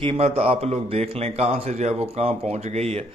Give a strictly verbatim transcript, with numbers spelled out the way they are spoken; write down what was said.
कीमत आप लोग देख लें कहाँ से जो है वो कहाँ पहुँच गई है।